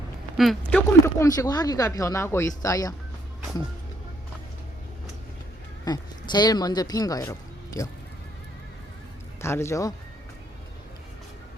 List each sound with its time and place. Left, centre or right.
0.3 s speech: centre
5.8 s speech: centre
9.4 s speech: centre